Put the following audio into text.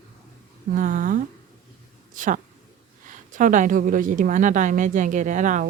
5 6 6တိုင်ထိုးပြီးလို့ရှိရင်ဒီမှာနှစ်တိုင်ပဲကျန်ခဲ့တယ်အဲ့ဒါကို။